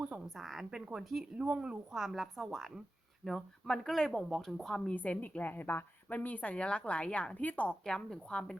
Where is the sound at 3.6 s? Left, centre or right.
Centre.